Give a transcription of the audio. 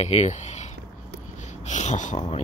Here. Oh,